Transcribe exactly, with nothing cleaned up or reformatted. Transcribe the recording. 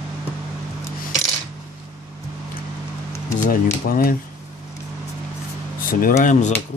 Заднюю панель собираем, закручиваем.